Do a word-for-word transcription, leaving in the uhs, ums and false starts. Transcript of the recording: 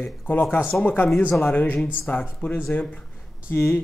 Colocar só uma camisa laranja em destaque, por exemplo, que